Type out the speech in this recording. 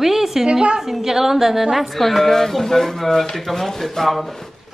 Oui, c'est une guirlande d'ananas qu'on lui donne. C'est comment? C'est par...